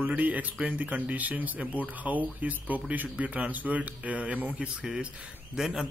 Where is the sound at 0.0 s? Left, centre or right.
Right.